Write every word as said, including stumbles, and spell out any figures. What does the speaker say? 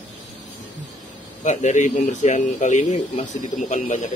Pak, dari pembersihan kali ini masih ditemukan banyak.